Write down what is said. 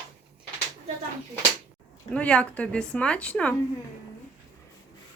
Да там чуть. Ну як тобі, смачно? Угу.